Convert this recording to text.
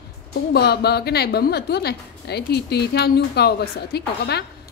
Cũng bờ cái này bấm vào tuốt này. Đấy thì tùy theo nhu cầu và sở thích của các bác.